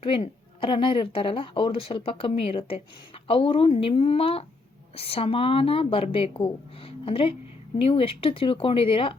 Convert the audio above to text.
Twin runner ಇರ್ತಾರಲ್ಲ, ಅವ್ರದ್ದು ಸ್ವಲ್ಪ ಕಮ್ಮಿ ಇರುತ್ತೆ. ಅವರು ನಿಮ್ಮ ಸಮಾನ ಬರಬೇಕು ಅಂದರೆ ನೀವು ಎಷ್ಟು ತಿಳ್ಕೊಂಡಿದ್ದೀರ.